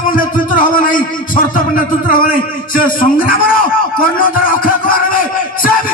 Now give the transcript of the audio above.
ନେତୃତ୍ୱ ହବ ନାହିଁ, ସର୍ତ୍ତ ନେତୃତ୍ୱ ହବ ନାହିଁ। ସେ ସଂଗ୍ରାମର କର୍ଣ୍ଣଧାର ଅକ୍ଷୟ କୁମାର ହେବେ। ସେ।